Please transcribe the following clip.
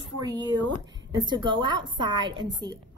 For you is to go outside and see